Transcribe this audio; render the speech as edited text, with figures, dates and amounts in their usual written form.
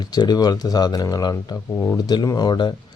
ചെടി പോലത്തെ സാധനങ്ങളാണ് കേട്ടോ കൂടുതലും അവിടെ.